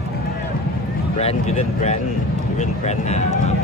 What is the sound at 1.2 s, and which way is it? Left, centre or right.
Speech, centre.